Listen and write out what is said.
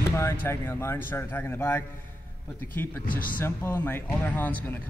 Mount, technical mount, start attacking the back. But to keep it just simple, my other hand's going to come.